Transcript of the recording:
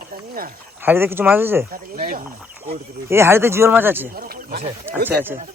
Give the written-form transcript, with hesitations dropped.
হাঁড়িতে কিছু মাছ আছে? এই হাঁড়িতে জিওল মাছ আছে। আচ্ছা আচ্ছা।